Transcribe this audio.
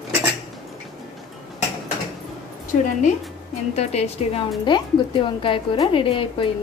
చూడండి, ఎంతో టేస్టీగా ఉండే గుత్తి వంకాయ కూర రెడీ అయిపోయింది.